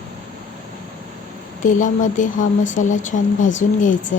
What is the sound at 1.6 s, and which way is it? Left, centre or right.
A woman's voice, left.